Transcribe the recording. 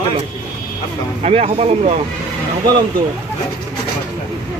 আমি আহ্বান তো।